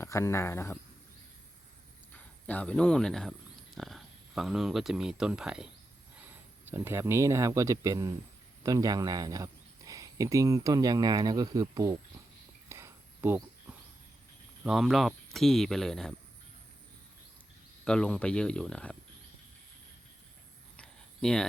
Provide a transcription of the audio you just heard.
คันนานะครับ ยาวไปนู่นเลยนะครับ ฝั่งนู่นก็จะมีต้นไผ่ ส่วนแถบนี้นะครับก็จะเป็นต้นยางนานะครับ จริงๆต้นยางนานะก็คือปลูก ล้อมรอบที่ไปเลยนะครับ ก็ลงไปเยอะอยู่นะครับ เนี่ย